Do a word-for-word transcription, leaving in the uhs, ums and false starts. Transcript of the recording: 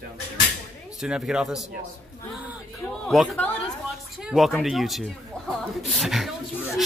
Student Advocate Office? Yes. Cool. Welcome, Isabella does vlogs too. Welcome to YouTube. Vlogs.